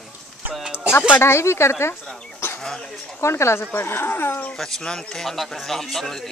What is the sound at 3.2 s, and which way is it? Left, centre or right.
Speech, left.